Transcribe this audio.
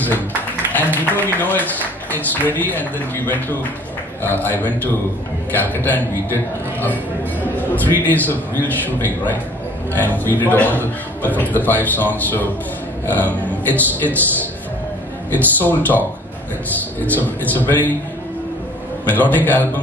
And before we know it, it's ready. And then I went to Calcutta and we did 3 days of real shooting, right? And we did all the five songs. So it's soul talk. It's a very melodic album.